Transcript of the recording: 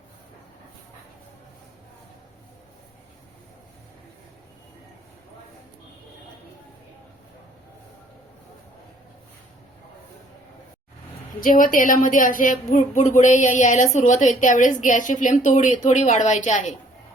जेव्हा तेलामध्ये असे बुडबुडे यायला सुरुवात होईल त्यावेळेस गॅसची फ्लेम थोडी थोडी वाढवायची आहे.